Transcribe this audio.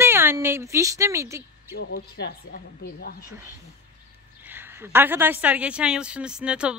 Ne anne? Vişne miydi? Yok, o kiraz ya. Böyle aha şu işte. Arkadaşlar, geçen yıl şunun üstünde.